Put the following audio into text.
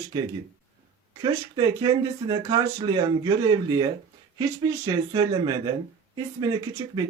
Köşke git. Köşkte kendisine karşılayan görevliye hiçbir şey söylemeden ismini küçük bir